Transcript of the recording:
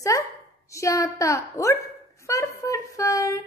स शाता उड़ फर फर फर।